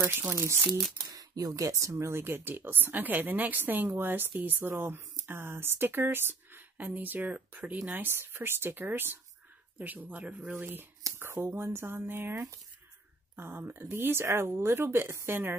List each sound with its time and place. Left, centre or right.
0.1 s speech: right
1.6 s speech: right
7.9 s speech: right
9.8 s speech: right
10.5 s speech: right
11.4 s speech: right